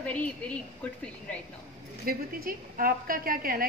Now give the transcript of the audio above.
Very very good feeling right now. Vibhuti ji, आपका क्या कहना है?